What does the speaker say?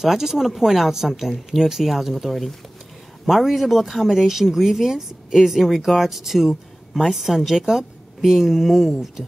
So I just want to point out something, New York City Housing Authority. My reasonable accommodation grievance is in regards to my son Jacob being moved.